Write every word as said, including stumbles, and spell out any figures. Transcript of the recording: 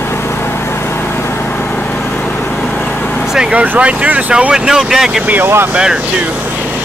This thing goes right through the snow. With no deck, it'd be a lot better too.